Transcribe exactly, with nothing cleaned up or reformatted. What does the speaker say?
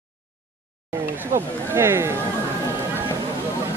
Singom. Hey.